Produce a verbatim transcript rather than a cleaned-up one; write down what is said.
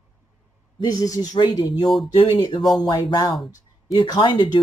This is his reading. You're doing it the wrong way round. You're kind of doing